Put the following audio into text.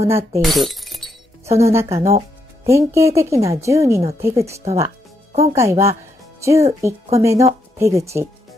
なっている。その中の典型的な12の手口とは、今回は11個目の手口。